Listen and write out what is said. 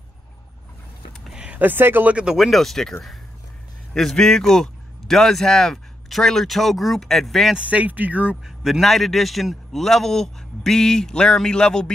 Let's take a look at the window sticker. This vehicle does have trailer tow group, advanced safety group, the night edition, level B, Laramie level B.